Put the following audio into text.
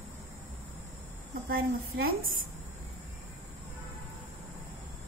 பாருங்க ஃப்ரெண்ட்ஸ்.